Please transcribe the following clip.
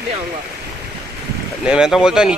नहीं आऊंगा। नहीं, मैं तो बोलता हूँ।